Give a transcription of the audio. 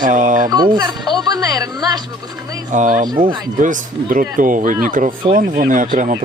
Концерт Open Air, наш випускний. Був бездротовий мікрофон, вони окремо.